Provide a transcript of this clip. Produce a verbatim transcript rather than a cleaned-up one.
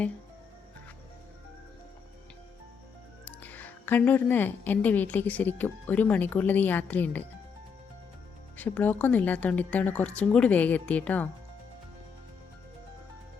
കണ്ണൂരിൽ നിന്ന് എന്റെ വീട്ടിലേക്ക് ശരിക്കും ഒരു മണിക്കൂറിലധികം യാത്രയുണ്ട്. പക്ഷെ ബ്ലോക്കൊന്നും ഇല്ലാത്തതുകൊണ്ട് ഇത്തവണ കുറച്ചും കൂടി വേഗം എത്തി കേട്ടോ.